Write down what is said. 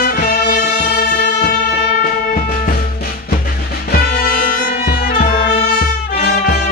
(no speech)